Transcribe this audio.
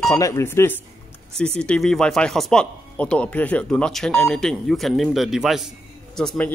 Connect with this CCTV Wi-Fi hotspot. Auto appear here. Do not change anything. You can name the device. Just make